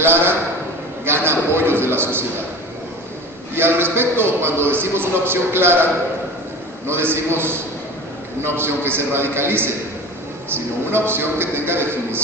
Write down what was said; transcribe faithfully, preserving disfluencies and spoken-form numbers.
Clara gana apoyos de la sociedad. Y al respecto, cuando decimos una opción clara, no decimos una opción que se radicalice, sino una opción que tenga definición.